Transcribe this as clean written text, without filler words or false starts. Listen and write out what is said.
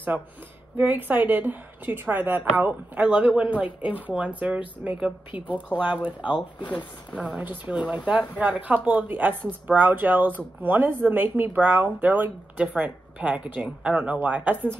So very excited to try that out. I love it when like influencers, makeup people collab with e.l.f. because I don't know, I just really like that. I got a couple of the Essence brow gels. One is the Make Me Brow. They're like different packaging. I don't know why. Essence.